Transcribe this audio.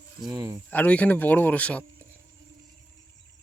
আর ওইখানে বড় বড় সব।